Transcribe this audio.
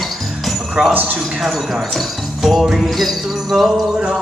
Across two cattle guards before he hit the road.